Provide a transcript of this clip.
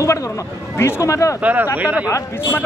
गरौँ न, बिचको मात्र। तर होइन, बिचको मात्र।